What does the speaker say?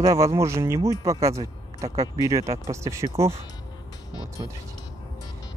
Да, возможно, не будет показывать, так как берет от поставщиков. Вот, смотрите.